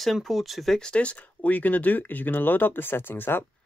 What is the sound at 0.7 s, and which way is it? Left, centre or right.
Speech, centre.